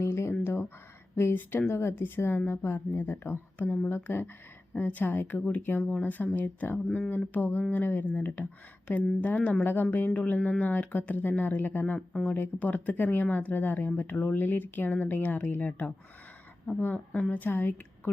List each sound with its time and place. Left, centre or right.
0.0 s a sound: left
1.1 s a woman's voice: left
3.6 s speech: centre
3.8 s a woman's voice: left
11.9 s speech: centre
12.3 s speech: left